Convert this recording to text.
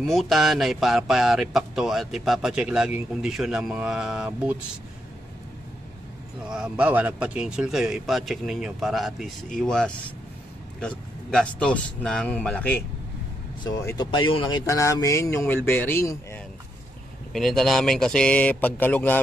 Kalimutan na ipaparepack to at ipapacheck laging kondisyon ng mga boots. Halimbawa, nagpa-change oil kayo, ipa-check ninyo para at least iwas gastos ng malaki. So, ito pa yung nakita namin, yung wheel bearing. Ayan. Pinita namin kasi pagkalog namin.